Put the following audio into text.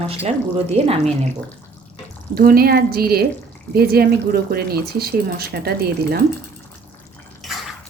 মশলার গুঁড়ো দিয়ে নামিয়ে নেব। ধনে আর জিরে ভেজে আমি গুঁড়ো করে নিয়েছি, সেই মশলাটা দিয়ে দিলাম।